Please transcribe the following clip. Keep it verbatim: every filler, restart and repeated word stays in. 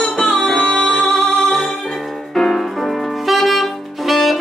Bone.